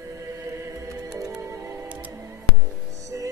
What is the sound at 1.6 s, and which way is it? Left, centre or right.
Music, right.